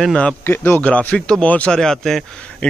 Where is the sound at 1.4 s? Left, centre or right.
Left.